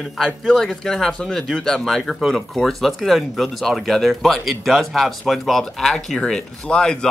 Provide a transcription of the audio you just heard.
I feel like it's gonna have something to do with that microphone, of course. Let's get ahead and build this all together. But it does have SpongeBob's accurate slides